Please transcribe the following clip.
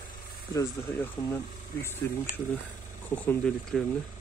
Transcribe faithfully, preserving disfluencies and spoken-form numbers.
Biraz daha yakından göstereyim şöyle kokon deliklerini.